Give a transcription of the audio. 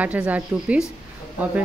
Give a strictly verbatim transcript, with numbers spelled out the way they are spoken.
आठ हज़ार to piece. और फिर।